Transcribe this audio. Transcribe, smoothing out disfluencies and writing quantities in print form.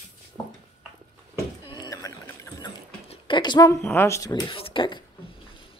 Kijk eens, mam. Alsjeblieft. Kijk.